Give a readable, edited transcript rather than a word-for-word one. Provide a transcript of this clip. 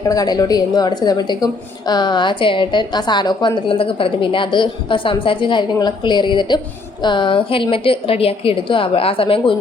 കടയിലോട്ട് ചെന്നു. അവിടെ ചെന്നപ്പോഴത്തേക്കും ആ ചേട്ടൻ ആ സാധനമൊക്കെ വന്നിട്ടില്ലെന്നൊക്കെ പറഞ്ഞു. പിന്നെ അത് സംസാരിച്ച് കാര്യങ്ങളൊക്കെ ക്ലിയർ ചെയ്തിട്ട് ഹെൽമെറ്റ് റെഡിയാക്കി എടുത്തു. ആ സമയം.